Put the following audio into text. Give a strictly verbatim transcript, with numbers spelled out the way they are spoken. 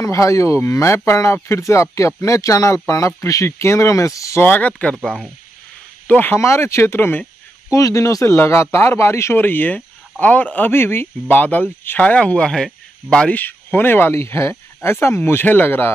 भाइयों, मैं प्रणव फिर से आपके अपने चैनल प्रणव कृषि केंद्र में स्वागत करता हूं। तो हमारे क्षेत्र में कुछ दिनों से लगातार बारिश हो रही है और अभी भी बादल छाया हुआ है, बारिश होने वाली है ऐसा मुझे लग रहा है।